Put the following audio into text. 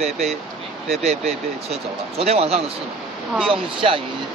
被车走了。昨天晚上的事，利用下雨。